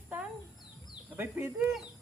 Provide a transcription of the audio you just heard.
Tan. Abay, pwede.